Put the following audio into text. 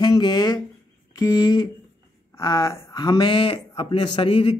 देखेंगे कि हमें अपने शरीर।